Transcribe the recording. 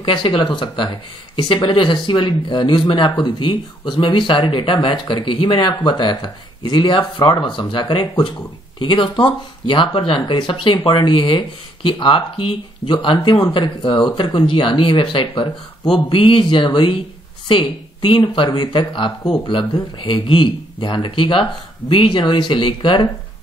कैसे गलत हो सकता है? इससे पहले जो एसएससी वाली न्यूज मैंने आपको दी थी उसमें भी सारे डेटा मैच करके ही मैंने आपको बताया था, इसीलिए आप फ्रॉड मत समझा करें कुछ को भी। ठीक है दोस्तों, यहाँ पर जानकारी सबसे इंपॉर्टेंट ये है कि आपकी जो अंतिम उत्तर कुंजी आनी है वेबसाइट पर, वो 20 जनवरी से 3 फरवरी तक आपको उपलब्ध रहेगी। ध्यान रखिएगा, 20 जनवरी से लेकर